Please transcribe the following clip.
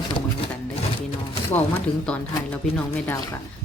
เสมอกันเด้อจ้ะพี่น้องเว้ามาถึงตอนท้ายแล้วพี่น้องแม่ดาวก็